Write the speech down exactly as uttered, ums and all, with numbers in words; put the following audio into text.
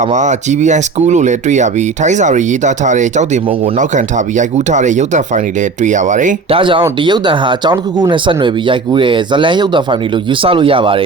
မှာ G B I School လို့လည်းတွေ့ရပြီးထိုင်းစာတွေရေးသားထားတဲ့ကျောက်သင်ပုန်းကိုနောက်ခံထားပြီးရိုက်ကူးထားတဲ့ရုပ်သံဖိုင်တွေလည်းတွေ့ရပါတယ်။ဒါကြောင့်ဒီရုပ်သံဟာကျောင်းတစ်ခုခုနဲ့ဆက်နွယ်ပြီးရိုက်ကူးတဲ့ဇာတ်လမ်းရုပ်သံဖိုင်တွေလို့ယူဆလို့ရပါတယ်။